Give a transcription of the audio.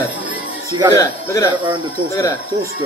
She got Look at that. Look at that. On the toaster. Look at that. Toaster.